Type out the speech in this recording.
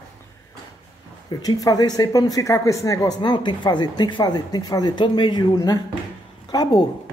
Eu tinha que fazer isso aí pra não ficar com esse negócio. Não, tem que fazer, tem que fazer, tem que fazer todo mês de julho, né? Acabou.